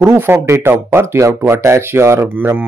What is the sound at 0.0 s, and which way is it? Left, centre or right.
Speech, right.